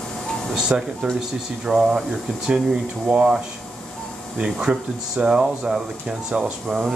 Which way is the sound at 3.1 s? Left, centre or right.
Right.